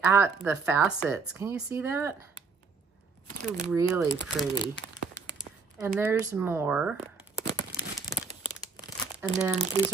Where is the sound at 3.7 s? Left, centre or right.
Centre.